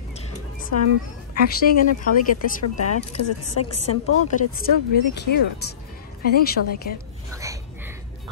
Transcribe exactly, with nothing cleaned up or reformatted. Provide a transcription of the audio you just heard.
So I'm actually gonna probably get this for Beth because it's like simple, but it's still really cute. I think she'll like it. Okay.